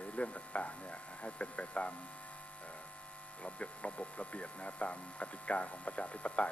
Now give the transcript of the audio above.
เรื่องต่างๆเนี่ยให้เป็นไปตาม ระบบระเบียบนะตามกติกาของประชาธิปไตย